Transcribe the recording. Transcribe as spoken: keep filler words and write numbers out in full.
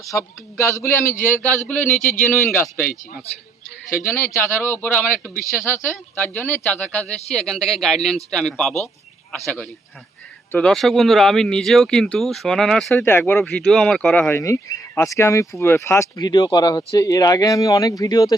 সব গাছগুলি আমি যে গাছগুলো নিচে জেনুইন গাছ পেয়েছি। আচ্ছা। সেই জন্য চাচার উপরে আমার একটু বিশ্বাস আছে, তার জন্য চাচার কাছে এসেছি, এখান থেকে গাইডলাইন্সটা আমি পাবো আশা করি। তো দর্শক বন্ধুরা, আমি নিজেও কিন্তু সোহানা নার্সারিতে একবারও ভিডিও আমার করা হয়নি, আজকে আমি ফার্স্ট ভিডিও করা হচ্ছে। এর আগে আমি অনেক ভিডিওতে।